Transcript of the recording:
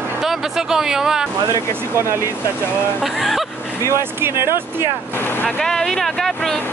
Todo empezó con mi mamá. Madre, qué psicoanalista, chaval. ¡Viva Skinner, hostia! Acá vino acá el